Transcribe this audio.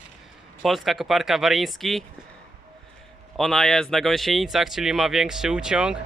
Polska koparka Waryński. Ona jest na gąsienicach, czyli ma większy uciąg.